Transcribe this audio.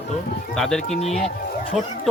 তাদেরকে নিয়ে ছোট্ট।